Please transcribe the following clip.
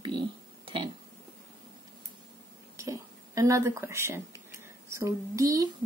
Be 10. Okay, another question. So D.